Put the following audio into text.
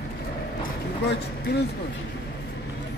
Turbay çıktınız mı?